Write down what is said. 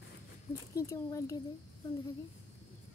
କିଞ୍ଚ mobile ଟିକେ ଦେ, କଣ ଦେଖାଯାଏ?